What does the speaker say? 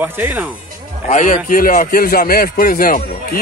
Corte aí não. Aí aquele já mexe, por exemplo. Aqui.